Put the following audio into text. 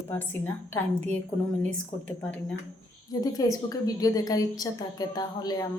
পারছি না, টাইম দিয়ে কোনো ম্যানেজ করতে পারি না। যদি ফেসবুকে ভিডিও দেখার ইচ্ছা থাকে তাহলে।